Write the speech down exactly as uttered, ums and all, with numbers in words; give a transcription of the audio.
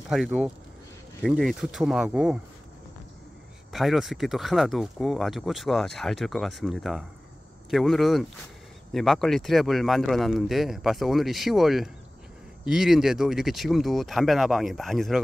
파리도 굉장히 두툼하고 바이러스기도 하나도 없고 아주 고추가 잘 될 것 같습니다. 오늘은 이 막걸리 트랩을 만들어 놨는데 벌써 오늘이 시월 이일인데도 이렇게 지금도 담배나방이 많이 들어가.